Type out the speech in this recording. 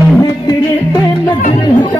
है तेरे ते नजर।